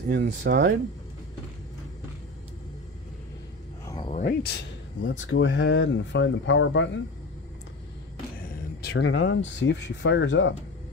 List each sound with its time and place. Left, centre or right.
0.1 s speech: right
3.8 s a sound: centre
4.1 s speech: left
5.0 s speech: left
8.4 s speech: left